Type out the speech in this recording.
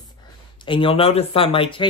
And you'll notice on my table,